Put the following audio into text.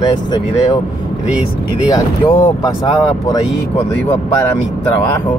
Este video y digan, yo pasaba por ahí cuando iba para mi trabajo.